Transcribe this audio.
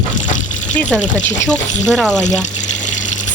Різали качечок, збирала я.